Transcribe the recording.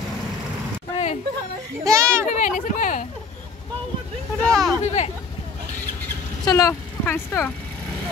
फैबाय नोंसोरबो फैबाय। चलो थांसैथ'।